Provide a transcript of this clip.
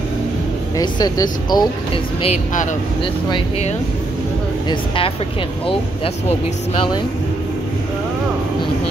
They said this oak is made out of this right here. It's African oak. That's what we smelling. Oh.